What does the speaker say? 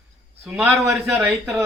ಸುಮಾರು ವರ್ಷ ರೈತರ.